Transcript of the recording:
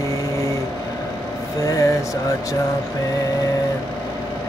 Fish are jumping.